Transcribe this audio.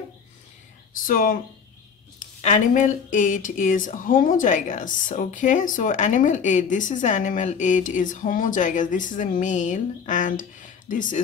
So animal 8 is homozygous. Okay, so animal 8, this is animal 8 is homozygous. This is a male and this is